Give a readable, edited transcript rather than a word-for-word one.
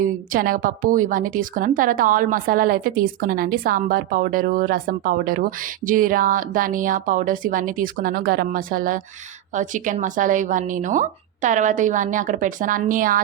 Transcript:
శనగపప్పు ఇవన్నీ తీసుకున్నాను. తర్వాత ఆల్ మసాలాలు అయితే తీసుకున్నానండి. సాంబార్ పౌడరు, రసం పౌడరు, జీరా, ధనియా పౌడర్స్ ఇవన్నీ తీసుకున్నాను. గరం మసాలా, చికెన్ మసాలా ఇవన్నీను. తర్వాత ఇవన్నీ అక్కడ పెట్టాను. అన్నీ.